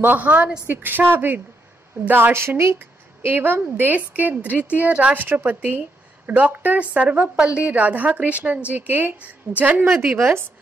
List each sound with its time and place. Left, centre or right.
0.0 s a woman's voice: right
10.1 s speech: right